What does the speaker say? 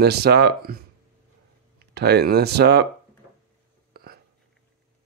This up, tighten this up.